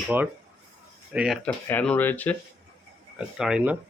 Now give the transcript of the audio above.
ঘর, এই একটা ফ্যান রয়েছে, একটা আয়না।